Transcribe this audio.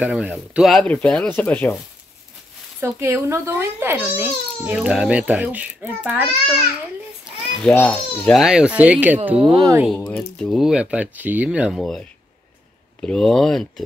Caramelo. Tu abre pra ela, Sebastião? Só que eu não dou inteiro, né? Dá a metade. Eu parto eles. Já, eu sei que é tu, é pra ti, meu amor. Pronto.